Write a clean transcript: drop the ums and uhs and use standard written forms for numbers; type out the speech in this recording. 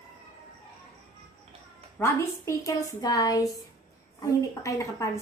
Radish pickles, guys. Ang hindi pa kayo nakapag